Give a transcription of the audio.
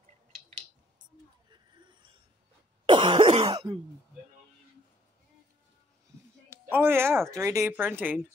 Oh yeah, 3D printing.